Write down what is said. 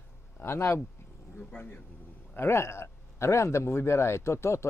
Она Ну, понятно. Random выбирает то, то, то.